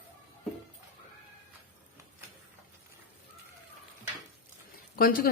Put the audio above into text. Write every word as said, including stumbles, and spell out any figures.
கொஞ்சம்.